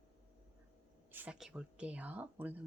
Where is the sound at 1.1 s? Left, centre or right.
Centre.